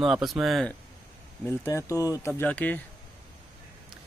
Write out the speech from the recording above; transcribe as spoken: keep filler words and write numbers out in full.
आपस में मिलते हैं तो तब जाके।